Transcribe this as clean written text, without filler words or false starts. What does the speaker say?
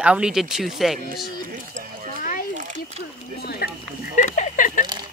I only did two things. 5 different ones.